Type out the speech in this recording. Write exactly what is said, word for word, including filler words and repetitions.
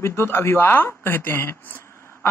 विद्युत अभिवाह कहते हैं।